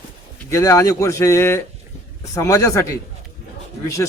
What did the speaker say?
गेल्या अनेक वर्षे हे समाजासाठी विशेष.